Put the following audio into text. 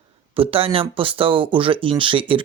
Питання поставив уже інший.